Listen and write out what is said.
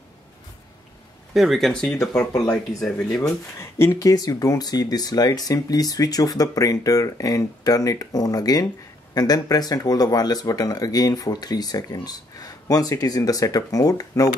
Here we can see the purple light is available. In case you don't see this light, simply switch off the printer and turn it on again, and then press and hold the wireless button again for 3 seconds. Once it is in the setup mode, now